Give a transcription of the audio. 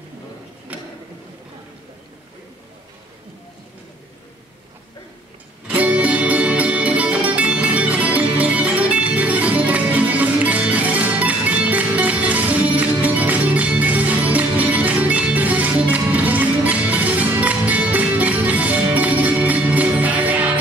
(no speech)